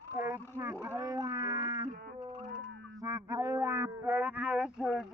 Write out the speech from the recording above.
Poď si druhý, poď, ja sa.